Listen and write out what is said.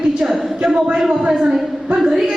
Teacher किंवा mobile वापरायचा नाही, पण घरी.